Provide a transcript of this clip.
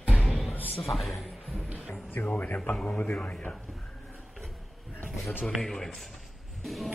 司法院，就跟我每天办公的地方一样，我在坐那个位置。